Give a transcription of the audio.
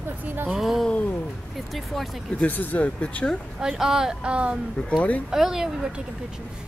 Oh. It's 3-4 seconds. This is a picture? Recording? Earlier we were taking pictures.